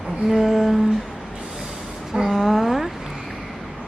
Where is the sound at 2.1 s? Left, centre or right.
Centre.